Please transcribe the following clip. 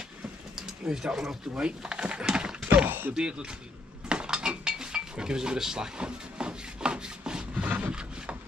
Move that one out the way. Oh. There'll be a good clean. Give us a bit of slack.